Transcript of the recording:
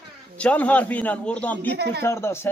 Can harfiyle oradan bir pırtar da.